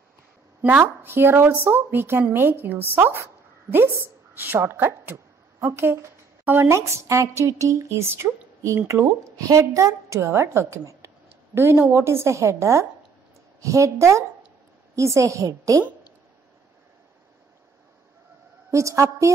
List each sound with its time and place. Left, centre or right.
0.6 s a woman's voice: right
6.7 s a woman's voice: right
18.7 s a woman's voice: right